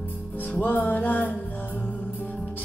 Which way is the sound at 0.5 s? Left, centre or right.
Left.